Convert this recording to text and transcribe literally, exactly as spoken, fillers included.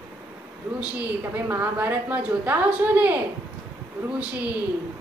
ઋષિ, તમે મહાભારતમાં જોતા હશો ને, ઋષિ.